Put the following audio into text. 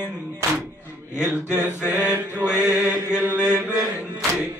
يلتفت ويقول بنتي.